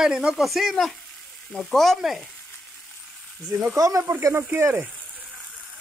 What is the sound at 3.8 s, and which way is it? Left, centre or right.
Speech, right.